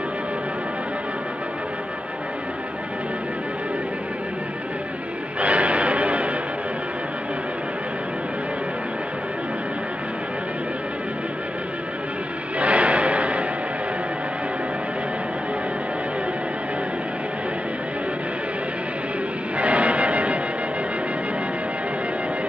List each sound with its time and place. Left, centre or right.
5.4 s a sound: right
12.5 s music: right
19.6 s music: right